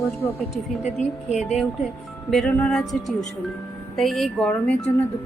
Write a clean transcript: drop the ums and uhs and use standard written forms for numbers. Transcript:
বসবো, ওকে টিফিনটা দিয়ে খেয়ে দিয়ে উঠে বেরোনোর আছে টিউশনে। তাই এই গরমের জন্য।